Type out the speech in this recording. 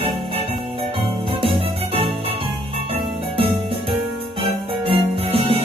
(no speech)